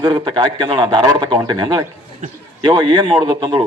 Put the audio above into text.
ತಕ ಆಕಿ ಅಂದಳು, ನಾ ಧಾರವಾಡ ತಕ ಹೊಂಟೇನಿ ಅಂದಳಾಕಿ. ಯವ್ವ ಏನ್ ಮಾಡೋದು ತಂದಳು.